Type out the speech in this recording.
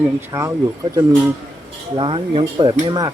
ยังเช้าอยู่ก็จะมี ร้านยังเปิดไม่มาก